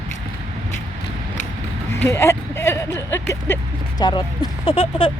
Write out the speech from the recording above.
Charot.